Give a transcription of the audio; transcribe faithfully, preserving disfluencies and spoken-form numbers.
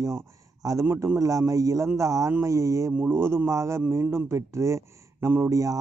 அது மட்டும் இல்லாமல் இழந்த ஆண்மையையே முழுவதுமாக மீண்டும் பெற்று நம்மளுடைய.